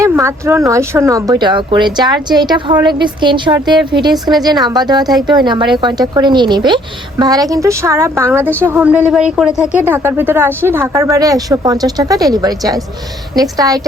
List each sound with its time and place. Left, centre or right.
0.0 s speech: centre
4.1 s speech: centre
4.6 s speech: centre